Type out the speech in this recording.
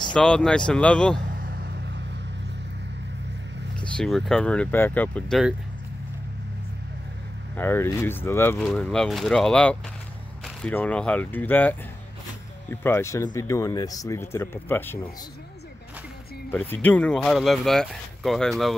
Installed nice and level. You can see we're covering it back up with dirt. I already used the level and leveled it all out. If you don't know how to do that, you probably shouldn't be doing this. Leave it to the professionals. But if you do know how to level that, go ahead and level.